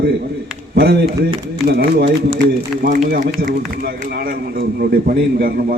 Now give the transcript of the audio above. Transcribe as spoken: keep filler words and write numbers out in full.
வரவேற்று இந்த நல் வாய்ப்புக்கு மாண்புமிகு அமைச்சர் அவர்கள் சொன்னார்கள். நாடாளுமன்ற உறுப்பினருடைய பணியின் காரணமாக.